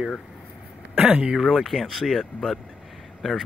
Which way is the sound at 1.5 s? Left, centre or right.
Centre.